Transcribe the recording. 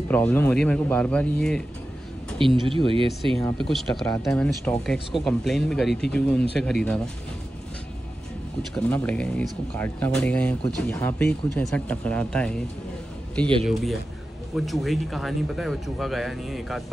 Problem हो रही है मेरे को बार बार, ये इंजरी हो रही है इससे, यहाँ पे कुछ टकराता है। मैंने स्टॉकएक्स को कंप्लेन भी करी थी क्योंकि उनसे ख़रीदा था। कुछ करना पड़ेगा, इसको काटना पड़ेगा या कुछ। यहाँ पे ही कुछ ऐसा टकराता है। ठीक है, जो भी है। वो चूहे की कहानी पता है, वो चूहा गया नहीं है एक आध।